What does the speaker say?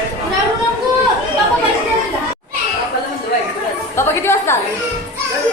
बाबा किती वाजता आले?